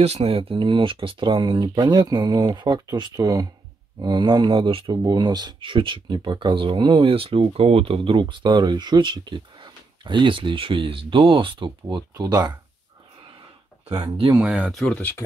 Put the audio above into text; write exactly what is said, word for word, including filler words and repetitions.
Честно, это немножко странно, непонятно, но факт то, что нам надо, чтобы у нас счетчик не показывал. Но если у кого-то вдруг старые счетчики, а если еще есть доступ вот туда. Так, где моя отверточка?